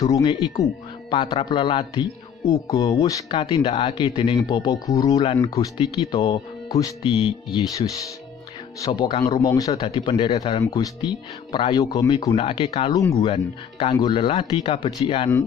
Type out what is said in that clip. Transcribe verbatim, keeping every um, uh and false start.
Durunge iku, patrap leladi uga wus katindakake dening Bapa Guru lan Gusti kita, Gusti Yesus. Sapa kang rumangsa dadi penderek dalem Gusti, prayoga migunakake kalungguhan kanggo leladi kabecikan.